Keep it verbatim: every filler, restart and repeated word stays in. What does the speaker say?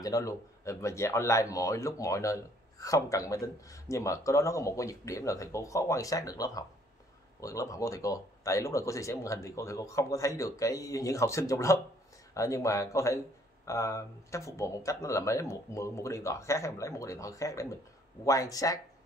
Cho nó luôn và dạy online mọi lúc mọi nơi, không cần máy tính. Nhưng mà có đó nó có một cái nhược điểm là thầy cô khó quan sát được lớp học, lớp học của thầy cô. Tại lúc nào cô chia sẻ màn hình thì cô thầy cô không có thấy được cái những học sinh trong lớp. À, nhưng mà có thể à, khắc phục một cách nó là lấy một mượn một cái điện thoại khác hay mình lấy một cái điện thoại khác để mình quan sát.